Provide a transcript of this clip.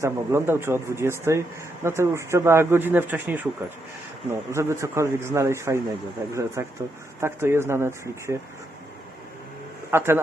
Tam oglądał, czy o 20, no to już trzeba godzinę wcześniej szukać, no, żeby cokolwiek znaleźć fajnego. Także tak to jest na Netflixie. A ten